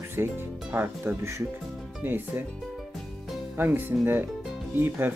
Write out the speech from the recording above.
Yüksek, parkta düşük. Neyse. Hangisinde iyi